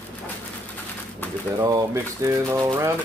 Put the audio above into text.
And get that all mixed in all around it.